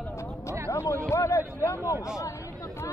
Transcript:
Vamos, igual, vamos.